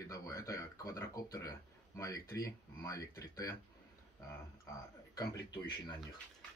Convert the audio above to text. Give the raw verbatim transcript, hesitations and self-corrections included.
Передовой. Это квадрокоптеры Mavic три, Mavic три T, комплектующие на них.